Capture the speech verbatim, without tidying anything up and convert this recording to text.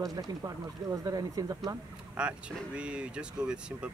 Was backing partners. Was there any change of plan? Actually, we just go with simple.